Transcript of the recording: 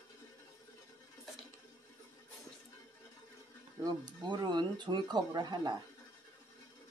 그리고 물은 종이컵으로 하나.